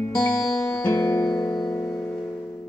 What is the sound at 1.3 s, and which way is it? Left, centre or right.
Music, left.